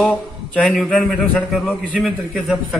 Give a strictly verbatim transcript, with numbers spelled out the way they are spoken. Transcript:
चाहे Newton metre set कर लो, किसी भी तरीके से आप।